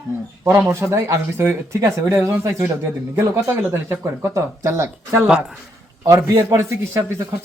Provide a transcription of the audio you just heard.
পরামর্শ দেয়। আমি বলছি, ঠিক আছে, ওইটা যখন চাইছি ওইটা দিয়ে দিন। গেল কত গেল তাহলে হিসাব করেন কত? 4 লাখ। 4 লাখ। আর বিয়ের পরে চিকিৎসার পিছনে খরচ।